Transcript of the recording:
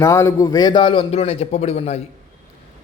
4 వేదాలు అందులోనే చెప్పబడి ఉన్నాయి.